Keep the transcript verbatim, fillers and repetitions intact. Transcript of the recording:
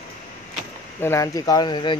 Đây là anh chị coi.